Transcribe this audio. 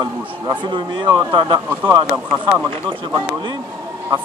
מלבוש. ואפילו אם יהיה אותו האדם חכם הגדול שבגדולים,